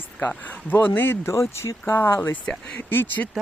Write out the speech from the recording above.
Вони дочекалися і читають.